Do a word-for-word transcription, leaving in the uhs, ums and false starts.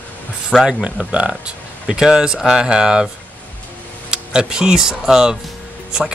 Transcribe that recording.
A fragment of that, because I have a piece of, it's like